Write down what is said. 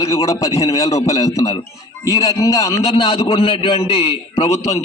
కూడా 15,000 రూపాయలు వేస్తున్నారు. ఈ రకంగా అందరినీ ఆదుకుంటున్నటువంటి ప్రభుత్వం.